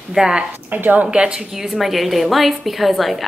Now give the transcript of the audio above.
that I don't get to use in my day-to-day life because like